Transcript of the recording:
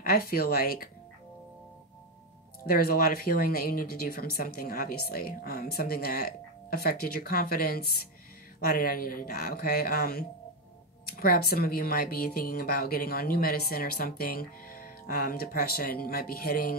I feel like there is a lot of healing that you need to do from something, obviously. Something that affected your confidence, la da da da da, okay? Perhaps some of you might be thinking about getting on new medicine or something. Depression might be hitting.